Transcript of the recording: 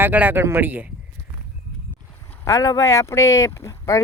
આગળ આગળ મળીએ. હાલો ભાઈ, આપણે.